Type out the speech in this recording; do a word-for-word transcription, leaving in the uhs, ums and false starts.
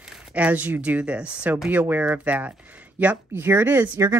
as you do this. So be aware of that. Yep, here it is. You're gonna